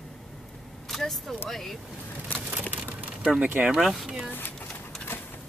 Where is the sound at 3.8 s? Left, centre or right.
Centre.